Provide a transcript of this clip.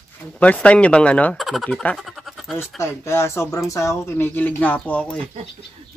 First time nyo bang ano, magkita? First time. Kaya sobrang saya ko, kinikilig nga po ako eh.